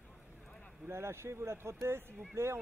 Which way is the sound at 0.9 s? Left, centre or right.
Right.